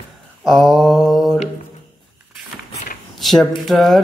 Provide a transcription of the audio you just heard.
और चैप्टर।